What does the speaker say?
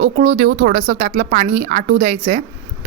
उकळू देऊ, थोडंसं त्यातलं पाणी आटू द्यायचं आहे.